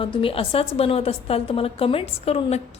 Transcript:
तुम्ही असाच बनवत असाल तर मला कमेंट्स करून नक्की.